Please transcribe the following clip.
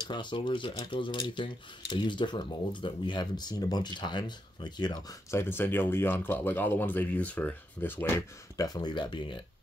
Crossovers or Echoes or anything. They use different molds that we haven't seen a bunch of times. Like, you know, Scythe Incendio, Leon, Cloud, like all the ones they've used for this wave. Definitely that being it.